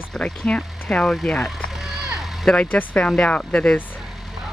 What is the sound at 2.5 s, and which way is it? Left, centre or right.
Speech, left.